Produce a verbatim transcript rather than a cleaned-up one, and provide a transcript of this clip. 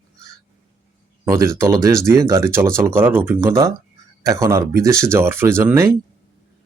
নদীর তলদেশ দিয়ে গাড়ি চলাচল করার অভিজ্ঞতা এখন আর বিদেশে যাওয়ার প্রয়োজন নেই।